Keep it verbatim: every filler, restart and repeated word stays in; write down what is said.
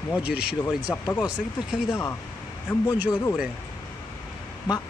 Oggi è uscito fuori Zappacosta, che per carità è un buon giocatore, ma